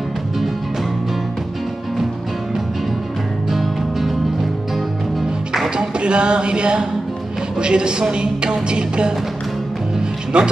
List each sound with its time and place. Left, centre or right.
3.4 s music: centre
5.8 s speech: right
9.9 s music: right